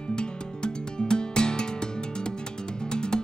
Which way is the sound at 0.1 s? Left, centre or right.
Left.